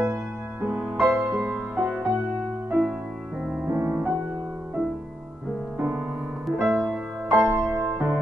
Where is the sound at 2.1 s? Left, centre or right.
Right.